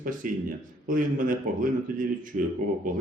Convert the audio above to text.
Спасіння. Коли він мене поглине, тоді відчує, кого поглине.